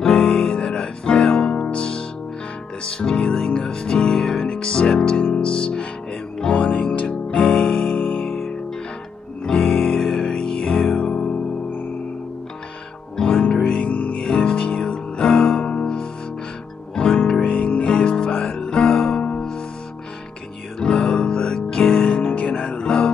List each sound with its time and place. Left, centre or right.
0.1 s music: centre
6.5 s music: left
8.3 s music: centre
9.4 s music: centre
13.5 s music: centre
13.8 s music: left
14.2 s music: left
20.8 s music: left